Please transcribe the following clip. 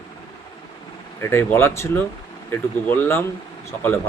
এটাই বলার ছিল, এটুকু বললাম। সকলে ভালো।